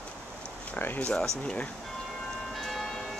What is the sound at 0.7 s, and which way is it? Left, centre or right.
Speech, left.